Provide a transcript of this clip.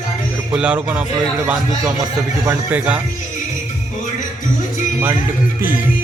तर फुलारो पण आपलं इकडे बांधूचो मस्तपैकी मंडपे का मंडपी.